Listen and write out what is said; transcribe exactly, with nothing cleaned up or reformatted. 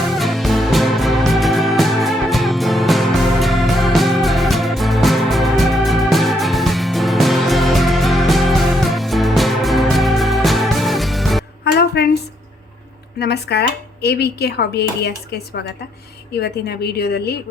Hello friends, ನಮಸ್ಕಾರ. A V K hobby ಐಡಿಯಾಸ್ಗೆ ಸ್ವಾಗತ. ಇವತ್ತಿನ ವಿಡಿಯೋದಲ್ಲಿ.